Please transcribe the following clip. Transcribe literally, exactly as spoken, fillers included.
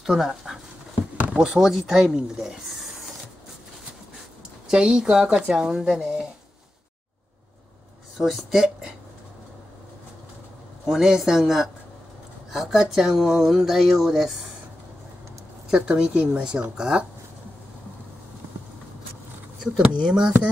トなお掃除タイミングです。じゃあいいか、赤ちゃん産んでね。そして、お姉さんが赤ちゃんを産んだようです。ちょっと見てみましょうか。ちょっと見えません。